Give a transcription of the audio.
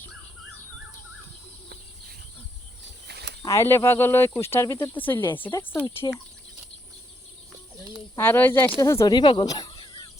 আইলে পাগল ওই কুষ্টার ভিতর তো চলে আসছে, দেখছো উঠিয়ে। আর ওই যে আসতেছে ঝড়ি পাগল।